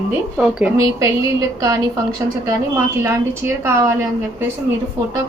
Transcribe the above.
Okay. మీ పెళ్ళిళ్ళకి కానీ functions కానీ మాకు ఇలాంటి చీర కావాలి అని చెప్పేసి మీరు ఫోటో.